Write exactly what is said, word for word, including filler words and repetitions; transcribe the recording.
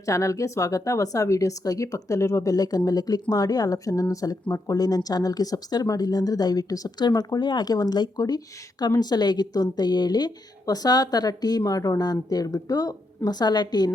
ಚಾನಲ್ಗೆ ಸ್ವಾಗತ. ಹೊಸ ವೀಡಿಯೋಸ್ಗಾಗಿ ಪಕ್ಕದಲ್ಲಿರುವ ಬೆಲ್ಲೈಕನ್ ಮೇಲೆ ಕ್ಲಿಕ್ ಮಾಡಿ ಆಲ್ ಆಪ್ಷನನ್ನು ಸೆಲೆಕ್ಟ್ ಮಾಡ್ಕೊಳ್ಳಿ. ನನ್ನ ಚಾನಲ್ಗೆ ಸಬ್ಸ್ಕ್ರೈಬ್ ಮಾಡಿಲ್ಲ ಅಂದರೆ ದಯವಿಟ್ಟು ಸಬ್ಸ್ಕ್ರೈಬ್ ಮಾಡ್ಕೊಳ್ಳಿ. ಹಾಗೆ ಒಂದು ಲೈಕ್ ಕೊಡಿ, ಕಮೆಂಟ್ಸೆಲ್ಲ ಹೇಗಿತ್ತು ಅಂತ ಹೇಳಿ. ಹೊಸ ಥರ ಟೀ ಮಾಡೋಣ ಅಂತೇಳ್ಬಿಟ್ಟು ಮಸಾಲೆ ಟೀನ.